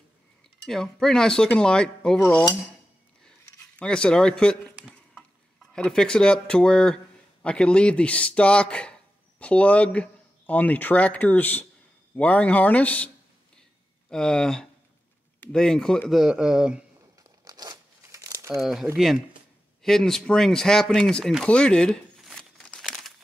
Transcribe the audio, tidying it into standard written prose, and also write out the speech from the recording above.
You know, pretty nice looking light overall. Like I said, I already had to fix it up to where I could leave the stock plug on the tractor's wiring harness. They include the again, Hidden Springs Happenings included.